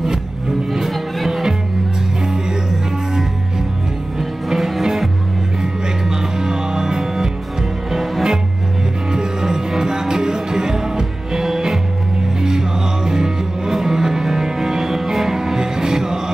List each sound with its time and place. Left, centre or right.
0.8 s music: centre
4.2 s music: centre
5.6 s music: centre
9.1 s music: right